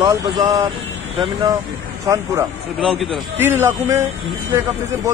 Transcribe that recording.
लाल बाजार, फेमिना, खानपुरा, बिलाल की तरफ 3 इलाकों में पिछले एक हफ्ते से बहुत।